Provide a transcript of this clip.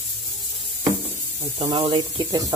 Vou tomar o leite aqui, pessoal.